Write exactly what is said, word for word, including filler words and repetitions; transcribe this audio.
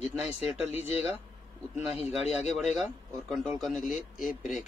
जितना ही एक्सेलेरेटर लीजिएगा उतना ही गाड़ी आगे बढ़ेगा और कंट्रोल करने के लिए ये ब्रेक।